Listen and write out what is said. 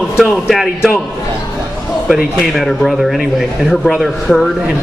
Don't, Daddy, don't. But he came at her brother anyway, and her brother heard and